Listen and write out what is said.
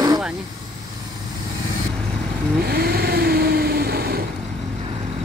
Các bạn nhé.